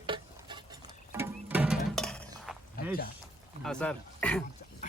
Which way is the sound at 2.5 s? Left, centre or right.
Centre.